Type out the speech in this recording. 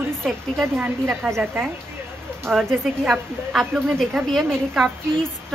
पूरी सेफ्टी का ध्यान भी रखा जाता है। और जैसे कि आप लोग ने देखा भी है, मेरे काफ़ी।